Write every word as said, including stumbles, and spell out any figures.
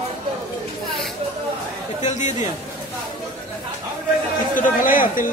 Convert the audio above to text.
তেল দিয়ে দিয়ে পিত্তটা ফেলাইয়া তেল।